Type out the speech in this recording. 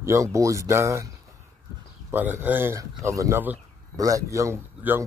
Young boys dying by the hand of another black young.